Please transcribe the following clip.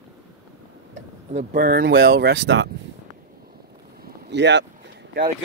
The Burnwell rest stop. Yep. Got a